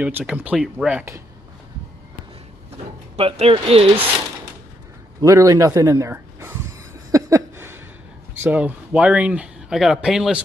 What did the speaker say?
It's a complete wreck. But there is literally nothing in there. So wiring, I got a painless